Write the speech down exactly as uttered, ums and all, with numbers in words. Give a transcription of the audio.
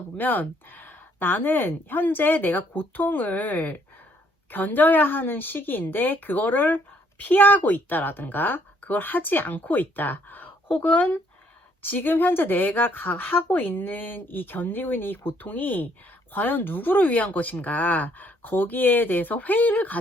보면 나는 현재 내가 고통을 견뎌야 하는 시기인데 그거를 피하고 있다라든가 그걸 하지 않고 있다. 혹은 지금 현재 내가 하고 있는 이 견디고 있는 이 고통이 과연 누구를 위한 것인가, 거기에 대해서 회의를